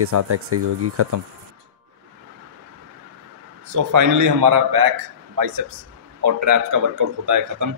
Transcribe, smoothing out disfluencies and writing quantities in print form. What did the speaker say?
के साथ एक्सरसाइज होगी ख़त्म। सो फाइनली हमारा बैक, बाइसेप्स और ट्रैप्स का वर्कआउट होता है ख़त्म।